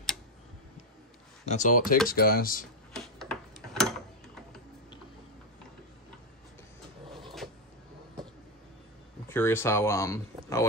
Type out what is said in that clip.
That's all it takes, guys. I'm curious how